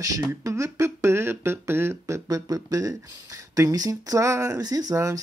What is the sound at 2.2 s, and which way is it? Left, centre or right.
Speech, right.